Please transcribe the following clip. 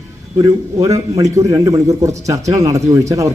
ഒരു ഓരോ മണിക്കൂർ 2 മണിക്കൂർ കുറച്ച് ചർച്ചകൾ നടത്തി ഒഴിച്ചാൽ അവർ.